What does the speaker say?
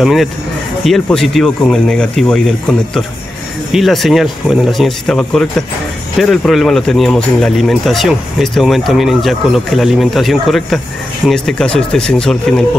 Camioneta, y el positivo con el negativo ahí del conector. Y la señal, bueno, la señal sí estaba correcta, pero el problema lo teníamos en la alimentación. En este momento, miren, ya coloqué la alimentación correcta. En este caso este sensor tiene el